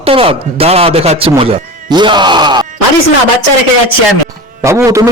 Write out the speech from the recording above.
তোরা দাঁড়া, দেখাচ্ছি মজা। ইয়া। পারিস না, বাচ্চা রেখে যাচ্ছি আমি। বাবু, তুমি।